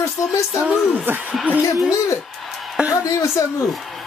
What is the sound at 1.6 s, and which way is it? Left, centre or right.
Speech, left.